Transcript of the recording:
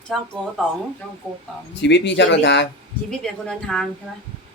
ช่องโกตอง ช่องโกตอง ชีวิตพี่ชอบเดินทาง ชีวิตเป็นคนเดินทางใช่ไหม